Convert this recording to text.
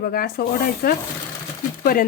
बघा, असं ओढायचं इथपर्यंत.